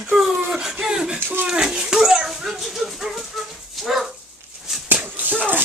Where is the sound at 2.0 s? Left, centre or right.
Centre.